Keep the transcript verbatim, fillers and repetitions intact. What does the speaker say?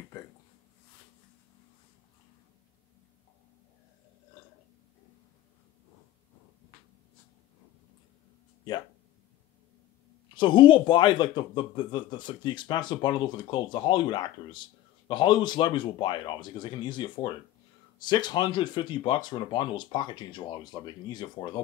Pig. Yeah. So who will buy like the the, the, the, the, the expensive bundle for the clothes? The Hollywood actors. The Hollywood celebrities will buy it, obviously, because they can easily afford it. six hundred fifty bucks for a bundle is pocket change to a Hollywood celebrity. They can easily afford it. They'll